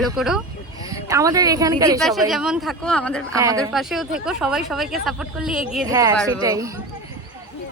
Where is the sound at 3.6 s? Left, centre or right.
Centre.